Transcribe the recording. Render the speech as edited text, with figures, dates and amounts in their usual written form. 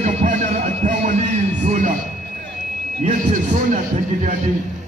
Fadar Attawaliyin Sola ya ce sola ta gida dai.